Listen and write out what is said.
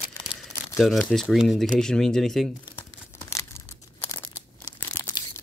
Don't know if this green indication means anything.